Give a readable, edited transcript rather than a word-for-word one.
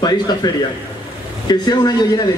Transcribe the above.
Para esta feria. Que sea un año llena de